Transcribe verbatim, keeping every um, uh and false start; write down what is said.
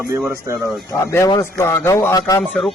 બે વર્ષ થયા. આ બે વર્ષ અગાઉ આ કામ શરૂ.